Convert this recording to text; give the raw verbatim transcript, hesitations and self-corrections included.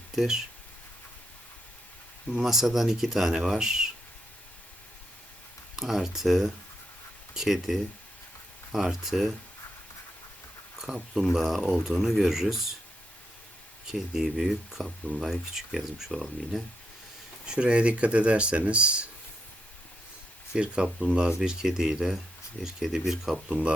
Eşittir. Masadan iki tane var. Artı kedi artı kaplumbağa olduğunu görürüz. Kediyi büyük, kaplumbağayı küçük yazmış olalım yine. Şuraya dikkat ederseniz bir kaplumbağa bir kedi ile bir kedi bir kaplumbağa.